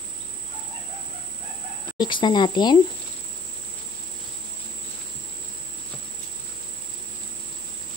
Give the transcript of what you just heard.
Mix na natin.